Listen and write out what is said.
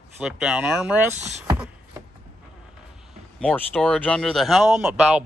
Flip down armrests. More storage under the helm, a bow